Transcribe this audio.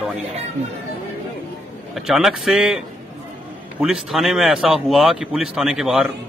करवानी है। अचानक से पुलिस थाने में ऐसा हुआ कि पुलिस थाने के बाहर